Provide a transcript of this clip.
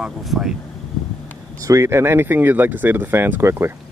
I'll go fight. Sweet. And anything you'd like to say to the fans quickly?